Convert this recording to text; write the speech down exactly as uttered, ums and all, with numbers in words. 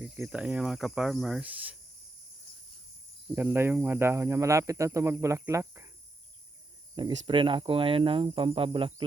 Kikita niyo mga ka-farmers. Ganda yung mga dahon niya. Malapit na ito magbulaklak. Nag-spray na ako ngayon ng pampabulaklak.